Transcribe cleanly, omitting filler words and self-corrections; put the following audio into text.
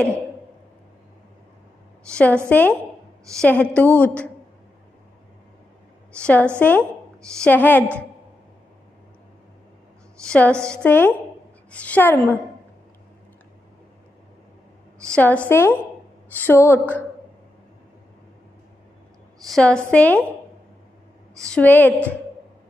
श से शहतूत, श से शहद, श से शर्म, श से शोक, श से श्वेत।